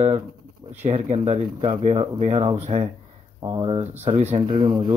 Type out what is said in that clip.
शहर के अंदर इनका वेयर हाउस है और सर्विस सेंटर भी मौजूद।